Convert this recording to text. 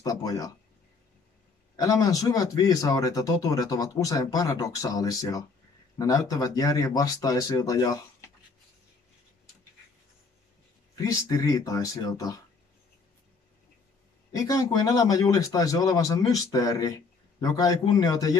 Tapoja. Elämän syvät viisaudet ja totuudet ovat usein paradoksaalisia. Ne näyttävät järjenvastaisilta ja ristiriitaisilta. Ikään kuin elämä julistaisi olevansa mysteeri, joka ei kunnioita.